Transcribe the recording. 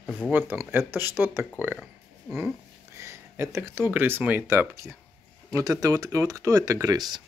Вот он. Это что такое? М? Это кто грыз мои тапки? Вот это вот кто это грыз?